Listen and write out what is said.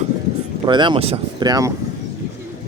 Пройдемося прямо.